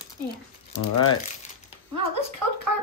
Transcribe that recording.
Yeah. All right. Wow, this code card.